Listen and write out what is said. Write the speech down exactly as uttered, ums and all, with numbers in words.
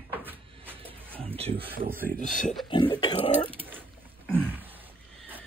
I'm too filthy to sit in the car.